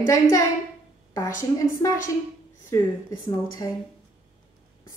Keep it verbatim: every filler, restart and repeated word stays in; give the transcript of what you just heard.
Down, down, bashing and smashing through the small town.